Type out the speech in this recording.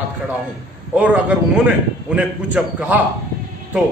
खड़ा हूं। और अगर उन्होंने उन्हें कुछ अब कहा तो।